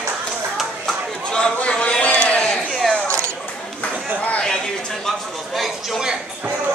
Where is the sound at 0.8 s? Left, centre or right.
Centre.